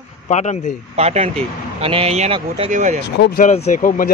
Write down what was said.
પાટણથી. પાટણથી. અને અહીંયાના ગોટા કેવા છે? ખૂબ સરસ છે, ખૂબ મજા.